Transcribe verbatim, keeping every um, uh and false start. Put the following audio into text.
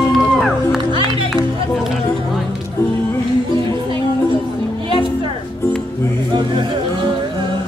Yes, sir.